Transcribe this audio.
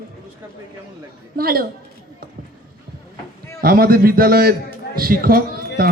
ভালো। আমাদের বিদ্যালয়ের শিক্ষক।